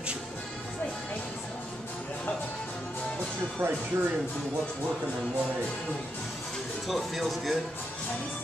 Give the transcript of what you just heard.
It's like ivy. What's your criterion for what's working in 1A? Until it feels good. Have you